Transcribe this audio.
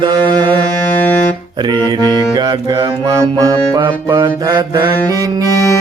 रे रे ग ग म म प प ध ध नि नि।